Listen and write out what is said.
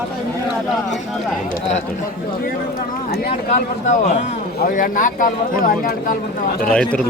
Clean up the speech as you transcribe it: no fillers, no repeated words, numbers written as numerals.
12 ಕಾಲ್ ಬರ್ತಾವ ಅವು, 4 ಕಾಲ್ ಬರ್ತಾವ, 12 ಕಾಲ್ ಬರ್ತಾವ. ರೈತರು.